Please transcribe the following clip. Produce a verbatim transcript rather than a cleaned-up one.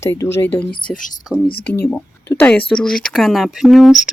W tej dużej donicy wszystko mi zgniło. Tutaj jest różyczka na pniu.